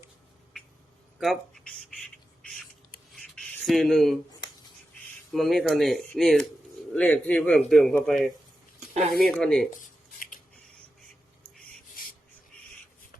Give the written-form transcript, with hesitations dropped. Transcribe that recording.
กับ 41 มันมีเท่านี้ นี่เลขที่เพิ่มเติมเข้าไป มันจะมีเท่านี้